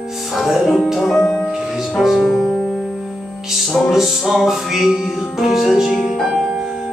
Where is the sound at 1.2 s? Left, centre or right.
Centre.